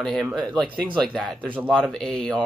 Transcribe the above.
Him, like things like that. There's a lot of AAR.